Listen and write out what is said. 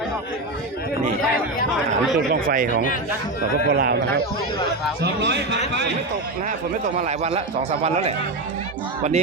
นี่ฐานจุดบั้งไฟของสปปลาวนะครับ 200ผ่านไป ฝนไม่ตกนะฮะฝนไม่ตกมาหลายวันละ2-3 วันแล้วแหละ วันนี้